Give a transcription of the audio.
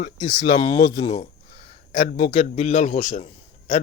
Islam Majnu, advocate Billal Hossain.